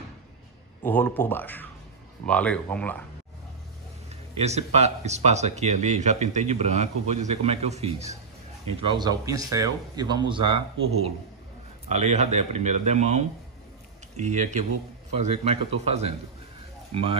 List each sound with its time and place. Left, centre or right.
0.8 s speech: centre
4.4 s speech: right
11.9 s speech: right